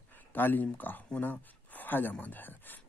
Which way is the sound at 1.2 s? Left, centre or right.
Left.